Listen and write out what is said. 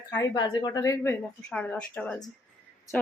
খাই। বাজে কটা দেখবে? দেখো 10:30 বাজে।